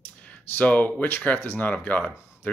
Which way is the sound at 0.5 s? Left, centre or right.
Left.